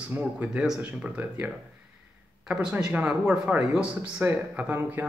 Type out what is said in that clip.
Sëmurë, kujdeseshin për të e tjera. Ka persona që kanë harruar fare, jo sepse ata nuk janë.